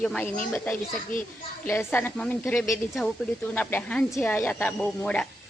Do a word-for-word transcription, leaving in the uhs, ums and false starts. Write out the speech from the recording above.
વિડીયોમાં એ નહીં બતાવી શકીએ. એટલે અચાનક મમ્મીને ઘરે બે દી જવું પડ્યું હતું અને આપણે સાંજે આવ્યા હતા બહુ મોડા.